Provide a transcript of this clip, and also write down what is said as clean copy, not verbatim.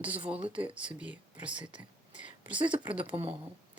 Дозволити собі просити. Просити про допомогу.